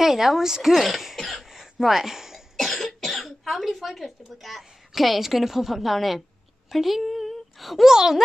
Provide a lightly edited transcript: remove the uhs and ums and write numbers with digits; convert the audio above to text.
Okay, that was good. Right. How many photos did we get? Okay, it's going to pop up down here. Printing. Whoa!